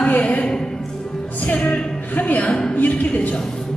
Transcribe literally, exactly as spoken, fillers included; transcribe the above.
세를 하면 이렇게 되죠.